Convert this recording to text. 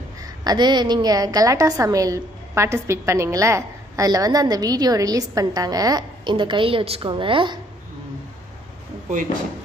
அது நீங்கள் கலாட்டா சமையல் பார்ட்டிசிபேட் பண்ணீங்களே, அதில் வந்து அந்த வீடியோ ரிலீஸ் பண்ணிட்டாங்க. இந்த கையில் வச்சுக்கோங்க. போயிடுச்சு.